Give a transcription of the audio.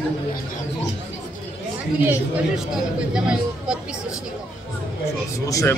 Андрей, скажи что-нибудь для моих подписчиков. Слушаем.